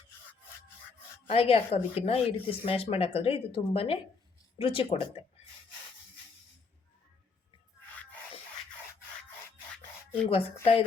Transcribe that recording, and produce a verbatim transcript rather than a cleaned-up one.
ಹಾಗೆ ಹಾಕೋದಕ್ಕಿಂತ ಈ ರೀತಿ ಸ್ಮ್ಯಾಶ್ ಮಾಡಿ ಹಾಕಿದ್ರೆ ಇದು ತುಂಬಾ ರುಚಿ ಕೊಡುತ್ತೆ. ಹಿಂಗೆ ಒಸಗ್ತಾ.